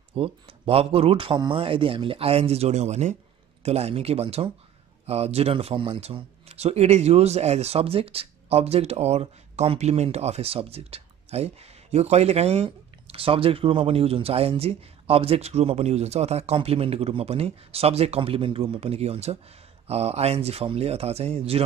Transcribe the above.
हो। भर्बको रुट फर्ममा यदि हामीले आइएनजी जोड्यौँ भने त्यसलाई हामी के भन्छौँ? जिरन्ड फर्म मान्छौँ। So it is use as a subject, object or complement of a subject है। यो कहिलेकाहीँ सब्जेक्टको रूपमा पनि युज हुन्छ आइएनजी, अब्जेक्टको रूपमा पनि युज हुन्छ अथवा कम्प्लिमेन्टको रूपमा पनि, सब्जेक्ट कम्प्लिमेन्टको रूपमा पनि के हुन्छ, आइएनजी फर्मले अथवा चाहिँ।